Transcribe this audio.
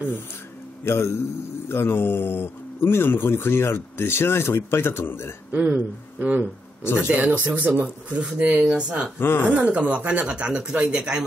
いや、海の向こうに国があるって知らない人もいっぱいいたと思うんだよね。うん。だってそれこそ、まあ、黒船がさ、何なのかも分かんなかった、あの黒いでかいも